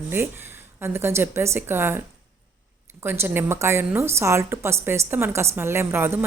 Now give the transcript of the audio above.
అందుకని చెప్పేసి ఇక కొంచెం నిమ్మకాయను సాల్ట్ పసుపు వేస్తే మనకు ఆ స్మెల్ ఏం రాదు.